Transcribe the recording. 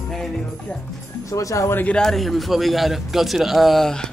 So what you all want to get out of here before we got to go to the